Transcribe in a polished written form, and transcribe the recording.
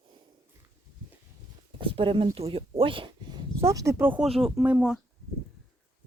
Експериментую. Ой, завжди проходжу мимо.